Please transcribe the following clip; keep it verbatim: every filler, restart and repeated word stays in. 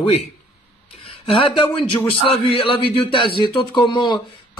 Oui، هذا وين جوزت la vi- la vidéo تاع زيتوت comment.